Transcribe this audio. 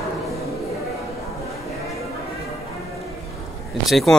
A gente vem com